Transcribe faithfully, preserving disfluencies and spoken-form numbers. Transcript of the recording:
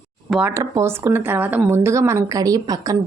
Water పోసుకున్న తర్వాత ముందుగా మనం కడిగి పక్కన.